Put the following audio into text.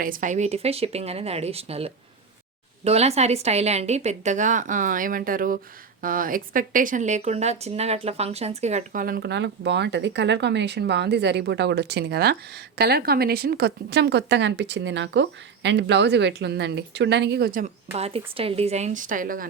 Price 585, shipping అనేది additional. డోలా శారీ స్టైలే అండి. పెద్దగా ఏమంటారు, ఎక్స్పెక్టేషన్ లేకుండా చిన్నగా అట్లా ఫంక్షన్స్కి కట్టుకోవాలనుకున్న వాళ్ళకి బాగుంటుంది. కలర్ కాంబినేషన్ బాగుంది. జరీ బూటా కూడా వచ్చింది కదా. కలర్ కాంబినేషన్ కొంచెం కొత్తగా అనిపించింది నాకు. అండ్ బ్లౌజ్ ఎట్లుందండి చూడడానికి, కొంచెం batik style design స్టైల్లో.